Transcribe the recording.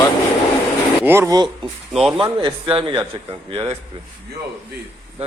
Uğur, bu normal mi STI mi gerçekten? WRX mi? Yok, değil.